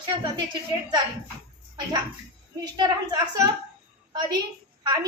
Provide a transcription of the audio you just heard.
वर्षाचा त्याची डेट झाली. म्हणजे मिस्टरांचं असं आणि आम्ही.